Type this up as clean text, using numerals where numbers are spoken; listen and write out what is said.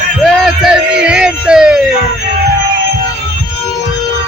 ¡Esa es mi gente!